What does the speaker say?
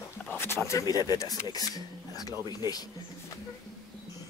Aber auf 20 Meter wird das nichts. Das glaube ich nicht.